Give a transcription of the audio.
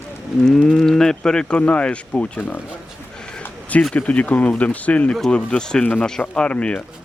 Не переконаєш Путіна. Тільки тоді, коли ми будемо сильні, коли буде сильна наша армія.